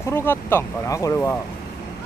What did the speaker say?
転がったんかな、これは。